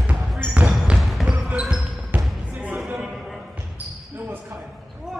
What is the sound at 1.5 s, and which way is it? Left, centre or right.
Basketball bounce, centre.